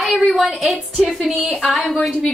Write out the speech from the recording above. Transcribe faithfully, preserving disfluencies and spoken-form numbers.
Hi everyone, it's Tiffany. I'm going to be